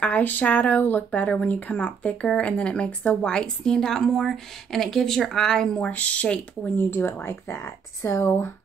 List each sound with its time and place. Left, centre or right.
0.0 s speech: left
5.9 s speech: left
6.8 s speech: left